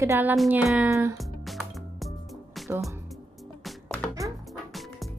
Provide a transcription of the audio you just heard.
Ke dalamnya. Tuh.